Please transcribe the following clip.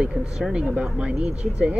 concerning about my needs, she'd say,